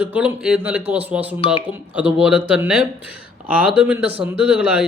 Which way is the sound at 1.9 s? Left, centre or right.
Centre.